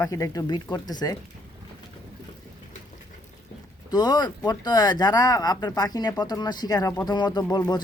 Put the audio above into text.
পাখিটা একটু বিট করতেছে। তো যারা আপনার পাখি নিয়ে প্রতারণার শিকার হয়, প্রথমত বলবো।